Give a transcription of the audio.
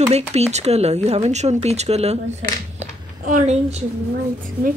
To make peach color. You haven't shown peach color. Orange and white.